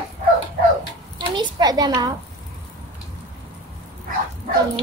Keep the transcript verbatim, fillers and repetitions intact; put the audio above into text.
Let me spread them out.